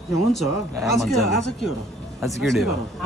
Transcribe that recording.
ए, हुन्छ। आज के हो र? आज के डे हो?